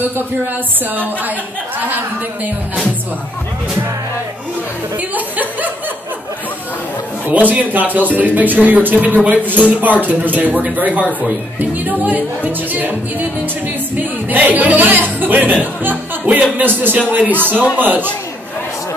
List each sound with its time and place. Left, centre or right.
5.1 s speech: right
7.2 s speech: right
13.9 s speech: right